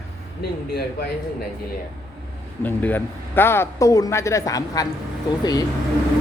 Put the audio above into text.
1 เดือนกว่าจะถึงไนจีเรีย 1 เดือน ก็ตู้น่าจะได้3 คัน สูสี